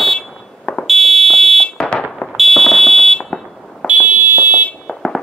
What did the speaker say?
(no speech)